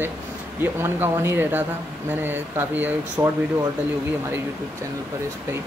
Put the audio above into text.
ये ऑन का ऑन ही रहता था। मैंने काफ़ी एक शॉर्ट वीडियो और डली होगी हमारे यूट्यूब चैनल पर इस पर ही।